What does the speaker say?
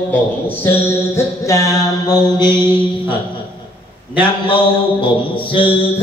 Bổn Sư Thích Ca Mâu Ni Phật. Nam mô Bổn Sư.